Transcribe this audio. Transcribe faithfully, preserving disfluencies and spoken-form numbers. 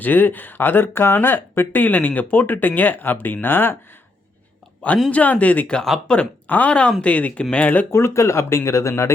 அதற்கான பெட்டியில் நீங்கள் போட்டுட்டீங்க அப்படின்னா அஞ்சாம் தேதிக்கு அப்புறம் ஆறாம் தேதிக்கு மேலே குலுக்கல் அப்படிங்கிறது நடை.